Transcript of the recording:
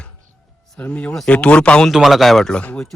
Sir, मी एवढं हे तूर पाहून तुम्हाला काय वाटलं?